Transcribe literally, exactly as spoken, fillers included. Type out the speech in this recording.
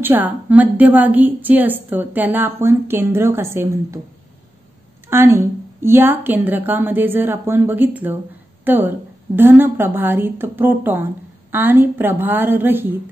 च्या मध्यभागी जे असतं त्याला आपण केंद्रक असे म्हणतो आणि या केंद्रकामध्ये जर आपण बघितलं तर धनप्रभारित प्रोटॉन आणि प्रभाररहित.